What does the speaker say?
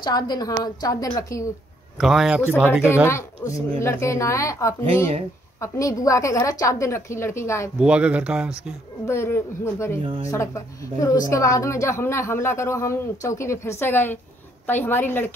4 दिन, हाँ 4 दिन रखी हुई। कहाँ है आपकी भाभी का घर? उस लड़के ने अपनी बुआ के घर 4 दिन रखी लड़की गायब। बुआ का घर कहाँ है उसकी? बड़े सड़क पर। फिर उसके बाद में जब हमने हमला करो, हम चौकी पे फिर से गए, तभी हमारी लड़की।